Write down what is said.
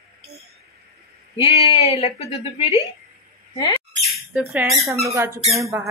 ये लक्कू दूध पी रही है। तो फ्रेंड्स हम लोग आ चुके हैं बाहर।